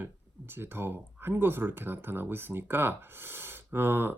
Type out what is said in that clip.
이제 더 한 것으로 이렇게 나타나고 있으니까.